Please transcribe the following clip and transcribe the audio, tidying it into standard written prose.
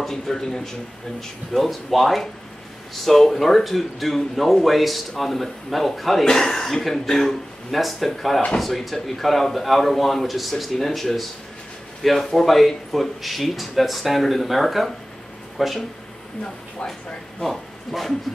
14, 13 inch builds. Why? So in order to do no waste on the metal cutting, you can do nested cutouts. So you cut out the outer one, which is 16 inches. You have a 4 by 8 foot sheet that's standard in America. Question? No, fly, sorry. Oh, fly.